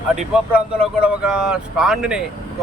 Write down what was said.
ఆ డిపో ప్రాంతంలో కూడా ఒక స్టాండ్ని, ఒక